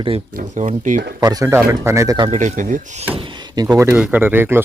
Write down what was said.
70% already పని అయితే complete అయిపోయింది. ఇంకొకటి ఇక్కడ రేకులు.